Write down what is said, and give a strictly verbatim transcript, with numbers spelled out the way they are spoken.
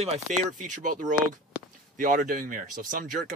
My favorite feature about the Rogue, the auto dimming mirror. So if some jerk